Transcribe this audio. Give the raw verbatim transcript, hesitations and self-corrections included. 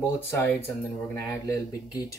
Both sides, and then we're gonna add a little bit ghee to.